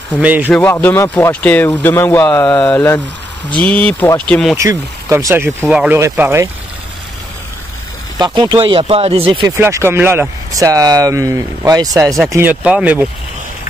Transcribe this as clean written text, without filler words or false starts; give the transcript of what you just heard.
Mais je vais voir demain pour acheter, ou demain ou à lundi pour acheter mon tube. Comme ça, je vais pouvoir le réparer. Par contre, ouais, il n'y a pas des effets flash comme là. Là. Ça, ouais, ça clignote pas, mais bon.